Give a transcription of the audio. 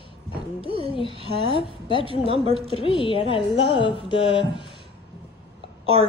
And then you have bedroom number 3, and I love the art.